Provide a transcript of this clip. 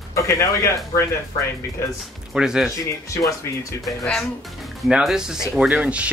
Okay, now we got Brenda and Frame because... What is this? She wants to be YouTube famous. Now this is, we're doing.